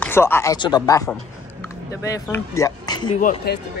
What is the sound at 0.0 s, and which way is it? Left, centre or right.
Speech, centre.